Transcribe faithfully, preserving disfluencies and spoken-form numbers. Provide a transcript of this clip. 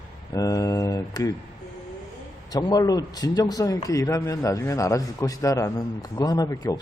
어, 그 정말로 진정성 있게 일하면 나중엔 알아줄 것이다라는 그거 하나밖에 없.